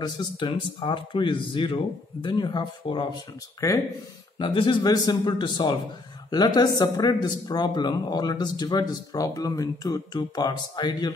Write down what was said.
Resistance R2 is 0. Then you have four options. Okay. Now this is very simple to solve. Let us separate this problem, or let us divide this problem into two parts, ideal